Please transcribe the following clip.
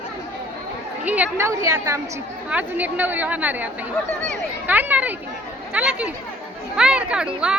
ही एक नवरी आता आमची, अजून एक नवरी होणार आहे आता. ही काढणार आहे की, चला की बाहेर काढू वा.